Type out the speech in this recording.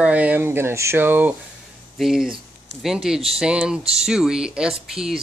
I am going to show these vintage Sansui SP.